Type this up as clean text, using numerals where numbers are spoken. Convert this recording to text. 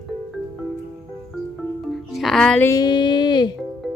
ชาลี